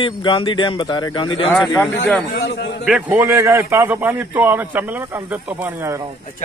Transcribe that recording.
Gandhi dam बता रहे, Gandhi dam से गांधी डैम बे खोले गए ता तो पानी तो आने चमेले में कंधे तो पानी आ रहा हूँ।